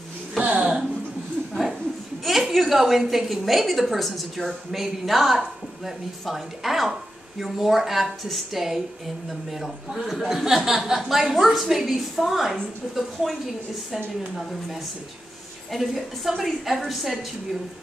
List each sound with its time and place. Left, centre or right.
0.4 s a sound: right
2.2 s a woman's voice: centre
15.7 s a woman's voice: centre